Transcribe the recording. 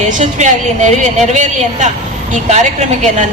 ಯಶಸ್ವಿಯಾಗಲಿ, ನೆರವೇರಲಿ ಅಂತ ಈ ಕಾರ್ಯಕ್ರಮಕ್ಕೆ ನಾನು.